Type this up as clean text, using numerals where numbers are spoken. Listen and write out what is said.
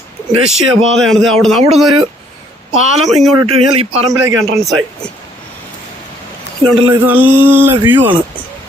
ദേശീയപാതയാണിത്. അവിടെ നിന്നൊരു പാലം ഇങ്ങോട്ട് ഇട്ട് കഴിഞ്ഞാൽ ഈ പറമ്പിലേക്ക് എൻട്രൻസ് ആയി. ഇതുണ്ടല്ലോ, ഇത് നല്ല വ്യൂ ആണ്.